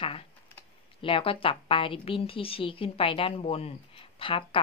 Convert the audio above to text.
แล้วก็จับปลายริบบิ้นที่ชี้ขึ้นไปด้านบน พับกลับ